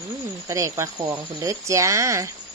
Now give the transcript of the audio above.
ปลาแดกปลาของพุ้นเด้อจ้า